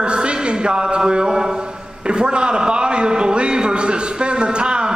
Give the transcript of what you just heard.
Seeking God's will, if we're not a body of believers that spend the time